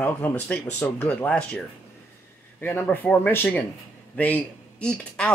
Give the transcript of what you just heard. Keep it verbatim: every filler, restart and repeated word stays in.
Oklahoma State was so good last year. We got number four, Michigan. They eked out.